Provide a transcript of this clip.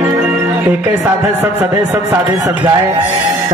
एक साधे सब सधे, सब साधे सब जाए।